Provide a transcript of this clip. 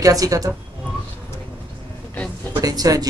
क्या सीखा था? Potential energy.